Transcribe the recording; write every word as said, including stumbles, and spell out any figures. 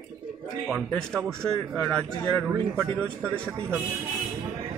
Contest অবশ্যই রাজ্যে যারা রুলিং পার্টি রয়েছে তাদের সাথেই হবে।